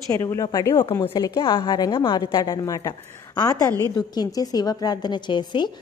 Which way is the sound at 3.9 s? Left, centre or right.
Left.